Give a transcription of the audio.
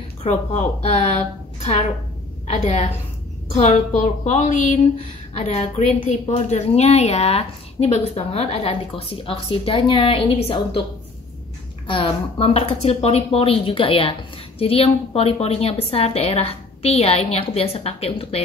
Ada chloropolin, ada green tea powdernya ya. Ini bagus banget, ada antioksidannya. Ini bisa untuk memperkecil pori-pori juga ya. Jadi yang pori-porinya besar daerah T ya, ini aku biasa pakai untuk daerah.